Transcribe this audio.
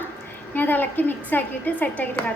ഞാൻ അത് ഇളക്കി മിക്സ് ആക്കിയിട്ട് സെറ്റാക്കിയിട്ട്.